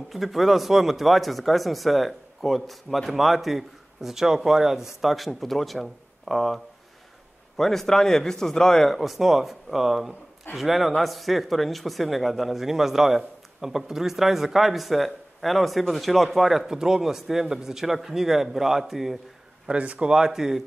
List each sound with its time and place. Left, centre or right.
0.1 s speech: centre
19.6 s speech: right
20.2 s speech: centre